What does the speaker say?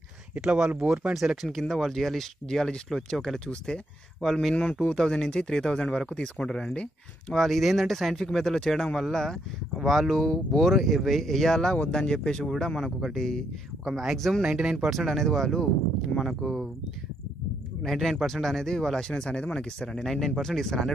ఇట్లా వాళ్ళు bore point selection కింద వాళ్ళు జియాలజిస్టులు వచ్చి ఒకవేళ చూస్తే వాళ్ళు మినిమం 2000 నుంచి 3000 వరకు తీసుకుంటారండి. వాళ్ళు ఇదేంటంటే సైంటిఫిక్ మెథడ్లో చేయడం వల్ల వాళ్ళు బోర్ వేయాలా వద్దని చెప్పేసి కూడా మనకు ఒక మ్యాక్సిమం 99% అనేది వాళ్ళు మనకు 99% అనేది వాళ్ళ అష్యూరెన్స్ అనేది మనకి ఇస్తారండి. 99% ఇస్తారు. 100.